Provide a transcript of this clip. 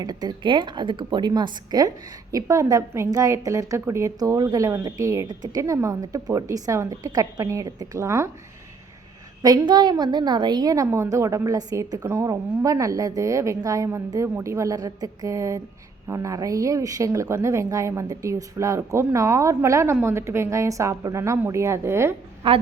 எடுத்திருக்கேன். அதுக்கு பொடி மாசுக்கு. இப்போ அந்த வெங்காயத்தில் இருக்கக்கூடிய தோல்களை வந்துட்டு எடுத்துகிட்டு நம்ம வந்துட்டு பொடிசாக வந்துட்டு கட் பண்ணி எடுத்துக்கலாம். வெங்காயம் வந்து நிறைய நம்ம வந்து உடம்புல சேர்த்துக்கணும், ரொம்ப நல்லது. வெங்காயம் வந்து முடி வளர்கிறதுக்கு நிறைய விஷயங்களுக்கு வந்து வெங்காயம் வந்துட்டு யூஸ்ஃபுல்லாக இருக்கும். நார்மலாக நம்ம வந்துட்டு வெங்காயம் சாப்பிடணுன்னா முடியாது.